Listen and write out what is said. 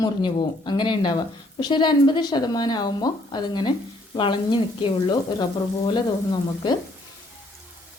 മുറിഞ്ഞു പോകും, അങ്ങനെ ഉണ്ടാവുക. പക്ഷെ ഒരു 50% ആകുമ്പോൾ അതിങ്ങനെ വളഞ്ഞ് നിൽക്കുകയുള്ളൂ, റബ്ബർ പോലെ തോന്നും നമുക്ക്.